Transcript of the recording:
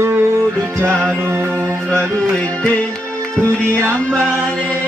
Olutalo nga luwedde tuliyambale.